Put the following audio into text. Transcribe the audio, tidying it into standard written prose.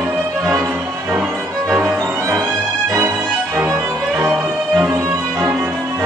(no speech)